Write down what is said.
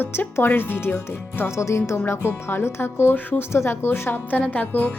হচ্ছে পরের ভিডিওতে। ততদিন তোমরা খুব ভালো থাকো, সুস্থ থাকো, সাবধানে থাকো।